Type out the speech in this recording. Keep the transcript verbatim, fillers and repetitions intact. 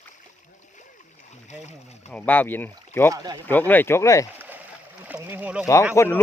เอาบ้าวบินจกจกเลยจกเลย ตรงมีหัวลง สองคน。